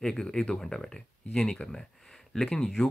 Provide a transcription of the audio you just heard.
एक दो घंटा बैठे, ये नहीं करना है। लेकिन योग।